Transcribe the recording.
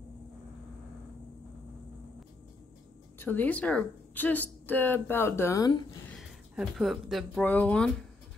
So these are just about done. I put the broil on.